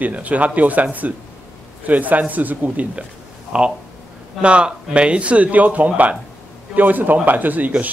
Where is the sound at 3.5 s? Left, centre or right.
Right.